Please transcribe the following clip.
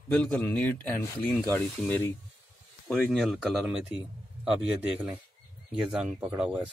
बिल्कुल neat and clean गाड़ी थी मेरी, ओरिजिनल कलर में थी। अब ये देख लें, ये जंग पकड़ा हुआ है।